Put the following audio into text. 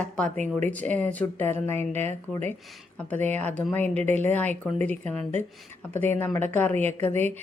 ചപ്പാത്തിയും കൂടി ചുട്ടായിരുന്നു അതിന്റെ കൂടെ. അപ്പോൾ ദേ അതും അതിന്റെ ഇടയിൽ ആയിക്കൊണ്ടിരിക്കുന്നുണ്ട്. അപ്പോൾ ദേ നമ്മുടെ കറിയൊക്കെ ദേ.